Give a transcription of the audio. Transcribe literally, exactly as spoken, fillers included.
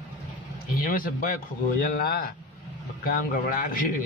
ये में से बैक हो गयो ला काम गड़बड़ा गई।